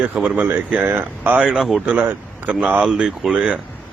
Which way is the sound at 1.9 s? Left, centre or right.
Right.